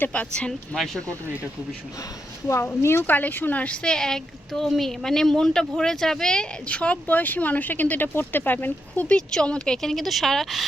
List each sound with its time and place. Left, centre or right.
0.0 s speech: left
2.8 s speech: left
3.1 s speech: left
3.8 s a woman's voice: centre; by 9.1 s left
9.1 s a woman's voice: centre